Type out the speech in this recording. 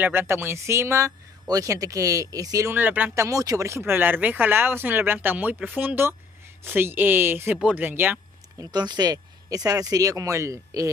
La planta muy encima, o hay gente que si uno la planta mucho, por ejemplo la arveja, la haba, si uno la planta muy profundo, se pudren, ¿ya? Entonces esa sería como el